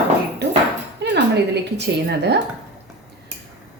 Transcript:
ഇട്ടു. ഇനി നമ്മൾ ഇതിലേക്ക് ചെയ്യുന്നത്